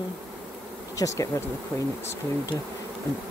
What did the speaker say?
Just get rid of the queen excluder and